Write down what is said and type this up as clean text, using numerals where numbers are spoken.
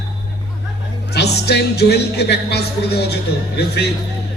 First time জোয়েলকে back pass করে দেওয়া যেত, রেফারি।